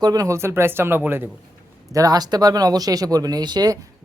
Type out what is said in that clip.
করবেন, হোলসেল প্রাইসটা আমরা বলে দেবো। যারা আসতে পারবেন অবশ্যই এসে পড়বেন, এসে।